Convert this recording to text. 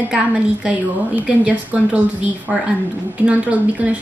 Nagkamali kayo, you can just Control Z for undo. Kinontrol B ko na siya.